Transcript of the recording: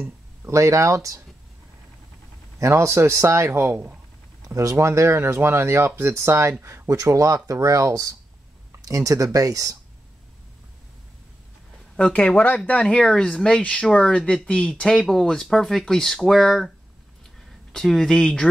Laid out, and also side hole. There's one there and there's one on the opposite side, which will lock the rails into the base. Okay, what I've done here is made sure that the table was perfectly square to the